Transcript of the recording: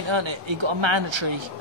Isn't it? He got a mandatory.